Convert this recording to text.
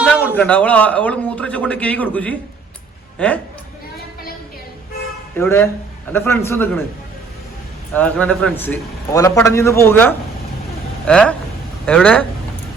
തിന്നാൻ കൊടുക്കണ്ട. അവള് മൂത്രച്ച കൊണ്ട് കേക്ക് കൊടുക്കൂ ജി. എവിടെ എന്റെ ഫ്രണ്ട്സ് നിക്കണ്? അതാക്കണ എന്റെ ഫ്രണ്ട്സ്. ഓലപ്പടഞ്ഞിന്ന് പോവുക. എവിടെ?